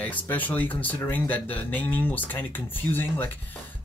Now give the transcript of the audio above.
Especially considering that the naming was kind of confusing. Like,